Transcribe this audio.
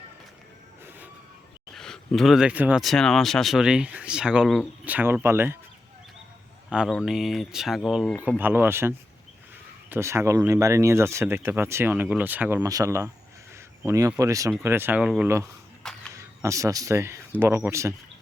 দূরে দেখতে পাচ্ছেন আমার শাশুড়ি ছাগল ছাগল পালে, আর উনি ছাগল খুব ভালোবাসেন। তো ছাগল উনি বাড়ি নিয়ে যাচ্ছে, দেখতে পাচ্ছি অনেকগুলো ছাগল মাশাআল্লাহ। উনিও পরিশ্রম করে ছাগলগুলো আস্তে আস্তে বড় করছেন।